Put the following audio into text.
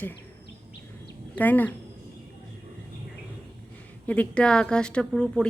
তাই না? এদিকটা আকাশটা পুরো।